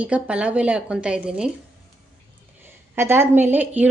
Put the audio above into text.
ಈಗ ಪಲಾವ್ ಎಲೆ ಹಾಕ್ಕೊತಾ ಇದ್ದೀನಿ. ಅದಾದಮೇಲೆ.